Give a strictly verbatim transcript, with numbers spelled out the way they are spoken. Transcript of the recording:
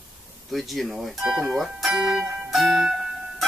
Twĩ G ĩno ĩ, tũkũmĩhũra C G.